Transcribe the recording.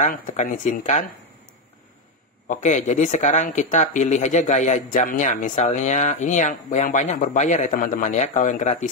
Tekan izinkan. Oke, jadi sekarang kita pilih aja gaya jamnya. Misalnya ini yang banyak berbayar ya teman-teman ya. Kalau yang gratis.